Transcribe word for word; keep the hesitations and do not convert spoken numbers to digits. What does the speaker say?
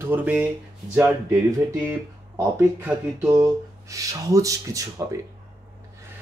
ধরবে যার ডেরিভেটিভ অপেক্ষাকৃত সহজ কিছু হবে।